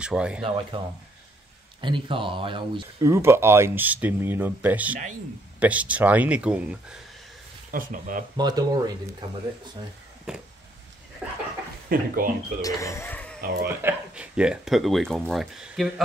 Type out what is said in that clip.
Ray. No, I can't. Any car, I always... Übereinstimmung Beschleunigung. That's not bad. My DeLorean didn't come with it, so... Go on, put the wig on. All right. Yeah, put the wig on, Ray. Give it.